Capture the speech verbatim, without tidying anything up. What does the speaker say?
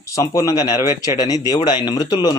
సంపూర్ణంగా నెరవేర్చాడని, దేవుడు ఆయన మృతుల్లో.